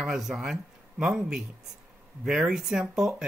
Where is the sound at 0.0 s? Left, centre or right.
Centre.